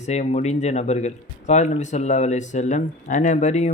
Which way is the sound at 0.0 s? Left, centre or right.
Left.